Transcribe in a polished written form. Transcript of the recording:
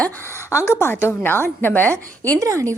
அங்க பார்த்தோம்னா நம்ம இந்திராணி.